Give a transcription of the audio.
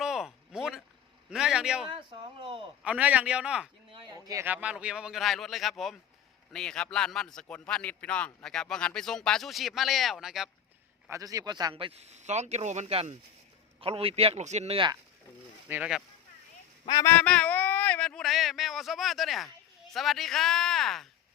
ลหมูเนื้ออย่างเดียว 2 โล เอาเนื้ออย่างเดียวเนาะ กินเนื้ออย่าง โอเคครับมาลูกพี่มาบังอยู่ท้ายรถเลยครับผมนี่ครับร้านมั่นสกลพาณิชย์พี่น้องนะครับวางหันไปส่งปลาชูชีพมาแล้วนะครับปลาชูชีพก็สั่งไป2 กิโลเหมือนกันของลูกพี่เปียกลูกสิ้นเนื้อนี่แล้วครับ มามามาโอ้ยแม่นผู้ใดแม่อสมตัวเนี่ยสวัสดีค่ะ